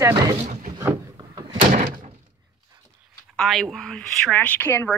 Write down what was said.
7. Trash can